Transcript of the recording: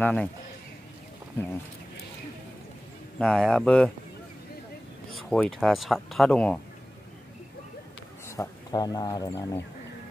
नै नायाबो 6था 7था दङ, 7था ना आरोना नै।